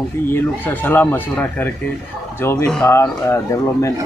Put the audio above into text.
कि ये लोग से सलाह मशवरा करके जो भी कार डेवलपमेंट।